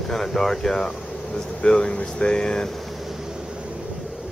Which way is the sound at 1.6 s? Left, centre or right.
Left.